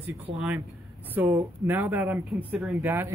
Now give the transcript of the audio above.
You climb. So now that I'm considering that